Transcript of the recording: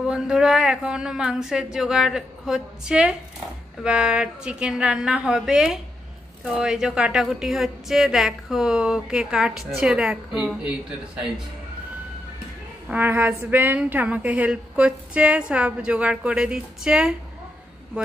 বন্ধুরা, এখন মাংসের জোগাড় হচ্ছে, এবার চিকেন রান্না হবে। তো এই যে কাটাকুটি হচ্ছে, দেখো কে কাটছে, দেখো এইটার সাইজ। আমার হাজবেন্ড আমাকে হেল্প করছে, সব জোগাড় করে দিচ্ছে।